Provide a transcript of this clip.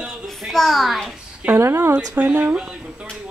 5. I don't know. Let's find out.